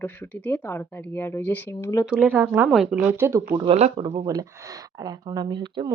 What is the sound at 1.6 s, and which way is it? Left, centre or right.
Speech, left.